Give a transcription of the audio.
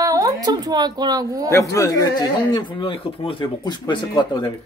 엄청 좋아할 거라고. 내가 분명히 얘기했지. 형님 분명히 그거 보면서 되게 먹고 싶어 했을 것 같다고 내가.